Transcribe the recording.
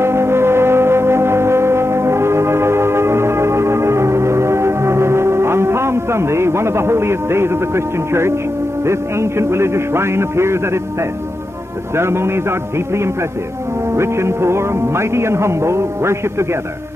On Palm Sunday, one of the holiest days of the Christian Church, this ancient religious shrine appears at its best. The ceremonies are deeply impressive. Rich and poor, mighty and humble, worship together.